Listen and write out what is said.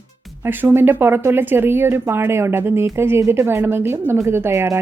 മഷ്റൂമിന്റെ പുറത്തുള്ള ചെറിയൊരു പാടയുണ്ട്, അത് നീക്കം ചെയ്തിട്ട് വേണമെങ്കിലും നമുക്കിത് തയ്യാറാക്കാം.